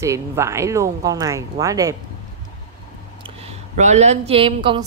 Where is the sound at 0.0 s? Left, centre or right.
Centre.